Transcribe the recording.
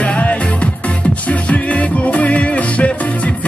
Чужие губы шепчут тебе.